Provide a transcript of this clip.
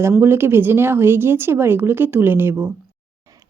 বাদামগুলোকে ভেজে নেওয়া হয়ে গিয়েছে, এবার এগুলোকে তুলে নেব।